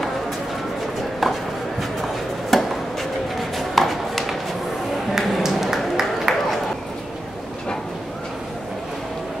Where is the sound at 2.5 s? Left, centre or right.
Centre.